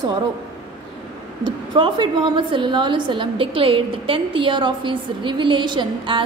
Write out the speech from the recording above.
Sorrow. The Prophet Muhammad sallallahu alaihi wasallam declared the 10th year of his revelation as